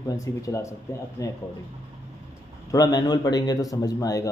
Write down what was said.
Frequency भी चला सकते हैं अपने अकॉर्डिंग। थोड़ा मैनुअल पढ़ेंगे तो समझ में आएगा।